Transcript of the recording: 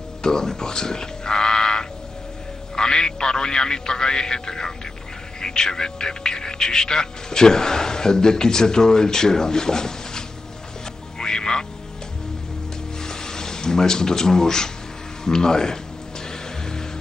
Տղան է փախցրել։ Հա, Անին Պարոնյանի տղայի հետ էր հանդիպում, մինչև այդ դեպքերը, ճիշտ է։ Չէ, այդ դեպքից հետո էլ չէր հանդիպում։ Ու հիմա։ Հիմա ես մտածում եմ, որ նա է։